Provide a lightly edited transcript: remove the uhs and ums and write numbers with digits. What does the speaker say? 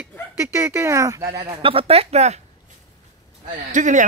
Cái nó phải tét ra. Trước khi.